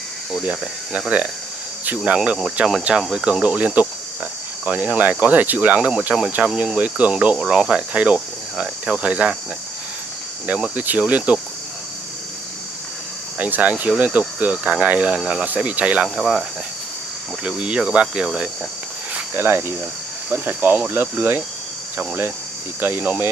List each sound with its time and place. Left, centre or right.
0.5 s cricket: right
2.6 s cricket: right
4.6 s speech: right
6.4 s cricket: right
7.3 s cricket: centre
10.8 s speech: right
13.4 s speech: right
15.1 s speech: centre
15.4 s cricket: right
16.2 s cricket: centre
17.4 s cricket: centre
19.3 s speech: right
20.4 s speech: right